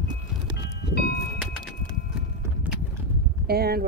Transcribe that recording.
And